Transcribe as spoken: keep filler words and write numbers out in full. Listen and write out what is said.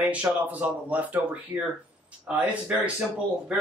Main shutoff is on the left over here. Uh, it's very simple, very